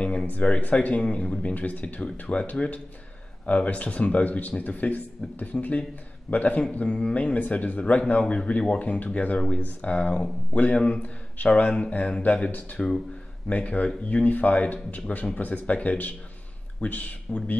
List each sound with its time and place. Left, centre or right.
0.0 s a sound: left
0.7 s speech: left
2.0 s speech: left